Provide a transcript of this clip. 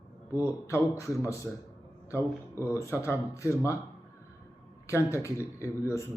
Bu tavuk firması, tavuk satan firma Kentucky biliyorsunuz.